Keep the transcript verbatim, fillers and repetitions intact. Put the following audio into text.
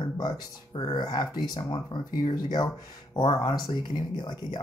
Bucks for a half decent one from a few years ago. Or honestly, you can even get like a